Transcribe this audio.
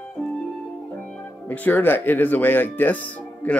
Make sure that it is away like this.